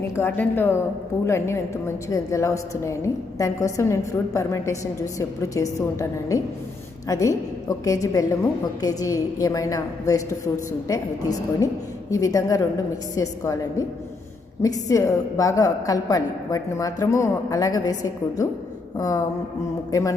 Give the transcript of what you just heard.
మీ గార్డెన్లో పూలు అన్నీ ఎంత మంచిగా ఎలా వస్తున్నాయని. దానికోసం నేను fruit fermentation juice ఎప్పుడు చేస్తూ ఉంటానండి. అది 1 కేజీ బెల్లము, 1 కేజీ ఏమైనా వేస్ట్ ఫ్రూట్స్ ఉంటే అవి తీసుకొని ఈ విధంగా రెండు మిక్స్ చేసుకోవాలండి. మిక్స్ బాగా కలపాలి, వాటిని మాత్రము అలాగే వేసేయకూడదు. ఏమన్నా.